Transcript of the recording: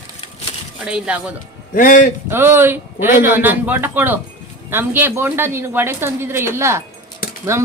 ವಡೆ ಇಲ್ಲ ಆಗೋದು. ಏಯ್. ಓಯ್, ಏನು? ನನ್ ಬೋಂಡ ಕೊಡು. ನಮ್ಗೆ ಬೋಂಡ, ನಿನ್ಗೆ ವಡೆ ತಂದಿದ್ರೆ ಇಲ್ಲ. ನಮ್.